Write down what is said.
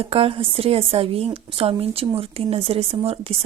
सकाळ हसरी असावी, स्वामींची मूर्ती नजरेसमोर दिसावी.